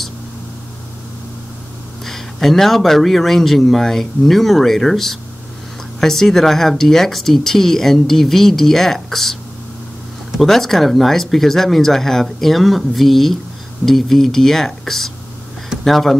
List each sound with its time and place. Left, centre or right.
2.0 s speech: centre
10.4 s speech: centre